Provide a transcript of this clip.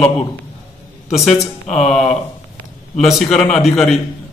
सोलापूर तसेच लसीकरण अधिकारी.